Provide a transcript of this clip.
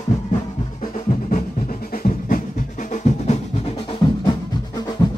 (no speech)